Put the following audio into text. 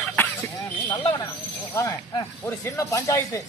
நீ நல்லவனா? வாங்க, ஒரு சின்ன பஞ்சாயத்து.